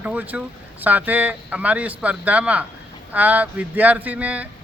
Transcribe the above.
પાઠવું છું. સાથે અમારી સ્પર્ધામાં આ વિદ્યાર્થીને.